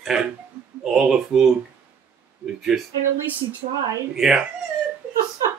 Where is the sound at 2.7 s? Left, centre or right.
Centre.